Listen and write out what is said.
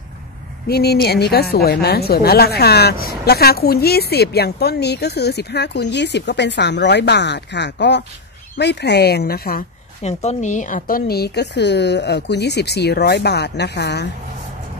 นี่นี่นี่อันนี้ก็สวยไหมสวยไหมราคาคูณ 20 อย่างต้นนี้ก็คือ 15คูณ20 ก็เป็น 300 บาทค่ะ ก็ ไม่แพงนะคะ อย่างต้นนี้อ่ะต้นนี้ก็คือคูณ 20 400 บาทนะคะ